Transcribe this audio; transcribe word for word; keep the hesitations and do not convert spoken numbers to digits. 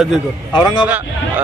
Aurangabad.